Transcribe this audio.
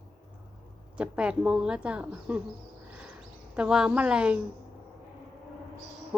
จะ 8 โมงแล้วเจ้า แต่ว่าแมลง